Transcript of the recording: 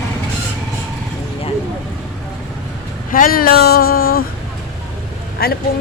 Ayan. Hello! Ano pong